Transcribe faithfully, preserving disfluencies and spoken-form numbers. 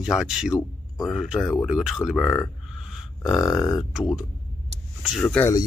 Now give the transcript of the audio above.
下七度，我是在我这个车里边呃住的，只盖了一。